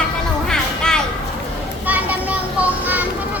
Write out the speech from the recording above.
สโหนหางไก่ การดำเนินโครงงานพัฒ